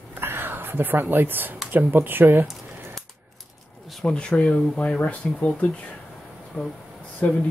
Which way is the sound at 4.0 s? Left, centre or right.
Centre.